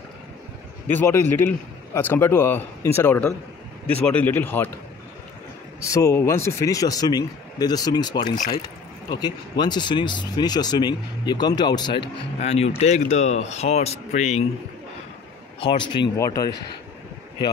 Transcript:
This water is little, as compared to inside water, this water is little hot. So once you finish your swimming, there is a swimming spot inside. Okay, once you finish your swimming, you come to outside and you take the hot spring water here.